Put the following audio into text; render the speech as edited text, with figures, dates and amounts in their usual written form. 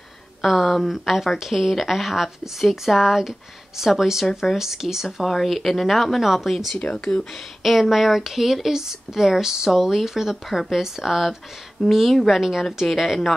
I have Arcade, I have Zigzag, Subway Surfer, Ski Safari, In-N-Out, Monopoly, and Sudoku. And my arcade is there solely for the purpose of me running out of data and not